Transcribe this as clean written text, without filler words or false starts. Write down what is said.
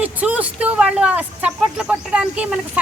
చూస్తూ వాళ్ళు చప్పట్లు కొట్టడానికి మనకు.